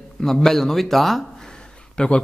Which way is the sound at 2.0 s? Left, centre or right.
Left.